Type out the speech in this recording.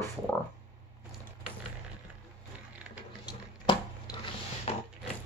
4.